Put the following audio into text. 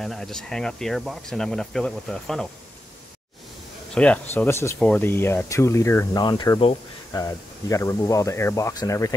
And I just hang up the airbox and I'm going to fill it with a funnel. So this is for the 2-liter non-turbo. You got to remove all the airbox and everything.